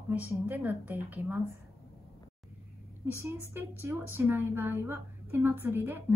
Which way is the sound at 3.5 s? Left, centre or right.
Centre.